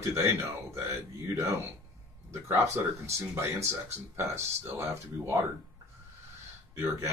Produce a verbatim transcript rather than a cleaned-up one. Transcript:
Do they know that you don't? The crops that are consumed by insects and pests still have to be watered. The organic